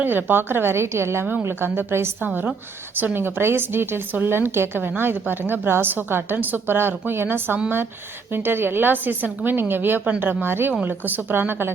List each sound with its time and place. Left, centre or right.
0.0 s a woman's voice: right
2.2 s a woman's voice: right